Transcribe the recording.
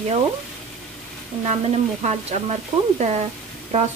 እና ምንም ውሃ አልጨመርኩም። በራሱ።